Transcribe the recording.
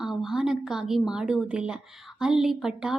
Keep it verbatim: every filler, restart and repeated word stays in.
ಆಹ್ವಾನಕ್ಕಾಗಿ ಮಾಡುವುದಿಲ್ಲ. ಅಲ್ಲಿ ಪಟ್ಟಾ.